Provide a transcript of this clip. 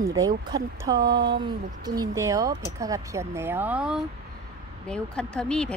레우칸텀 묵둥인데요. 백화가 피었네요. 레우칸텀이